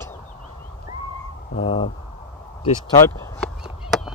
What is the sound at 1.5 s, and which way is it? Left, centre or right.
Speech, centre.